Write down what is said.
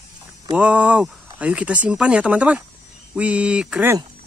Wow, ayo kita simpan ya teman-teman. Wih, keren.